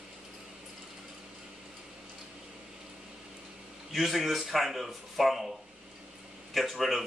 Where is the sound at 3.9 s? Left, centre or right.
Centre.